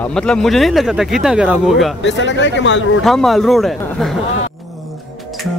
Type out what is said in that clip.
मतलब मुझे नहीं लग रहा था कितना गर्म होगा। ऐसा लग रहा है कि माल रोड। हाँ माल रोड है।